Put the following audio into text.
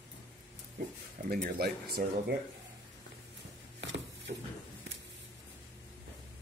Oop, I'm in your light. Sorry about that.